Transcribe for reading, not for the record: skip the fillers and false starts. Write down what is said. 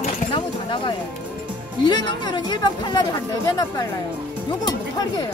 대나무 다 나가요. 일의 능률은 일반 칼날이 한 4배나 빨라요. 요걸 못 팔게 해요.